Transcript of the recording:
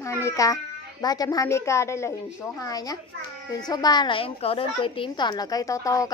320k. 320k đây là hình số 2 nhé. Hình số 3 là em có đơn quế tím, toàn là cây to to.